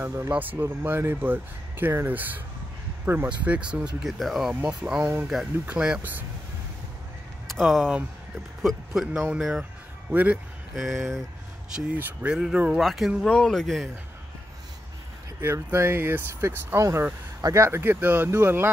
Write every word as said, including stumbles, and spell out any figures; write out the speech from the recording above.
I lost a little money, but Karen is pretty much fixed. As soon as we get that uh, muffler on, got new clamps um, put putting on there with it, and she's ready to rock and roll again. Everything is fixed on her. I got to get the new alignment.